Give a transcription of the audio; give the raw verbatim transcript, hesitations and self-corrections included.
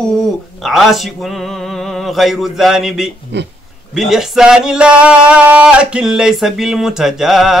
عاشق غير ذانب بالإحسان لكن ليس بالمتجا.